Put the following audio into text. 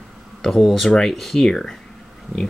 The hole's right here. You